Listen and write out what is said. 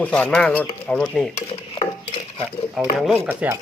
สอนมารสเอารสนี้ ก็เอาหยังลงกระแสบ